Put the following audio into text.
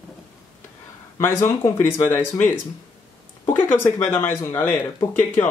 Mas vamos conferir se vai dar isso mesmo? Por que que eu sei que vai dar mais 1, galera? Porque aqui, ó,